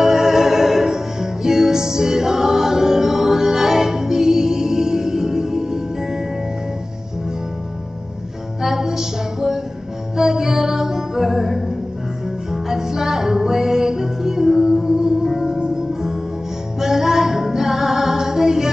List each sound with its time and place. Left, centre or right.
0.0 s music: centre
8.5 s music: centre